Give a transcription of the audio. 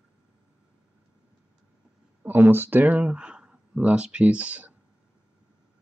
Almost there. Last piece.